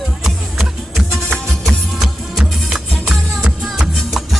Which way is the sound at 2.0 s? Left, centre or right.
Centre.